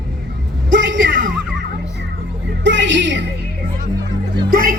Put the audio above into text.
Right now. Right here. Right.